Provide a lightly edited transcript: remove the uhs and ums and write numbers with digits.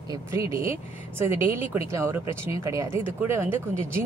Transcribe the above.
Every day. So இது daily குடிக்கலாம், ஒரு பிரச்சனையும் கிடையாது. இது கூட வந்து கொஞ்சம்.